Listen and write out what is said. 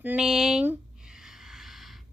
Ning.